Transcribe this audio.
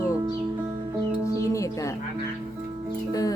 ก ทีนี้ก็